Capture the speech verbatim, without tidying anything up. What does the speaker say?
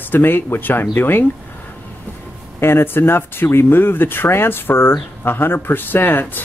Estimate, which I'm doing, and it's enough to remove the transfer a hundred percent.